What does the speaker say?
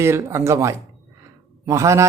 അംഗമായി. മഹാനായ.